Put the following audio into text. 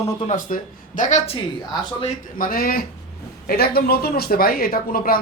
নতুন আসছে, দেখাচ্ছি। আসলে মানে এটা একদম নতুন উঠছে ভাই, এটা কোনো।